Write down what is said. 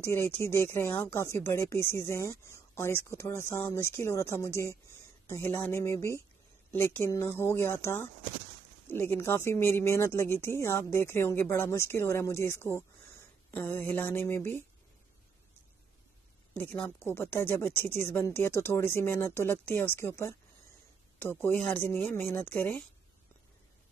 रही थी। देख रहे हैं आप, काफ़ी बड़े पीसीज हैं और इसको थोड़ा सा मुश्किल हो रहा था मुझे हिलाने में भी, लेकिन हो गया था। लेकिन काफ़ी मेरी मेहनत लगी थी। आप देख रहे होंगे बड़ा मुश्किल हो रहा है मुझे इसको हिलाने में भी। लेकिन आपको पता है जब अच्छी चीज़ बनती है तो थोड़ी सी मेहनत तो लगती है उसके ऊपर, तो कोई हर्ज नहीं है, मेहनत करें।